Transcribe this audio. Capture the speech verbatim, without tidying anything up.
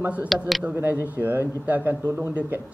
Masuk satu-satu organisation, kita akan tolong dia capture.